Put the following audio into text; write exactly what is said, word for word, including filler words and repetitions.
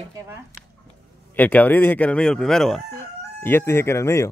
El que abrí dije que era el mío el primero, ¿va? Sí. Y este dije que era el mío.